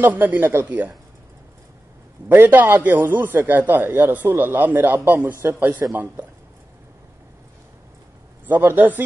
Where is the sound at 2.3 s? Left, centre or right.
Right.